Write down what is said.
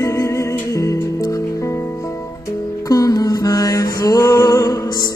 Como vai você?